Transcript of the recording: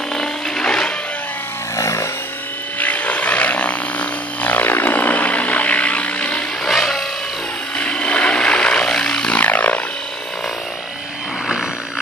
(no speech)